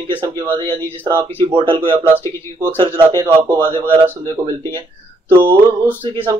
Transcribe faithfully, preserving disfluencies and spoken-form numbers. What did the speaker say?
किस्म की आवाज़ें, यानी जिस तरह आप किसी बोतल को या प्लास्टिक की चीज़ को अक्सर जलाते हैं तो आपको आवाज़ें वगैरह सुनने को मिलती हैं, तो उस किस्म।